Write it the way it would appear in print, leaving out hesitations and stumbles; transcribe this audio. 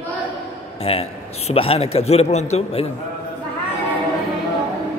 হ্যাঁ, সুবহানাকা, জোরে পড়ুন তো ভাই।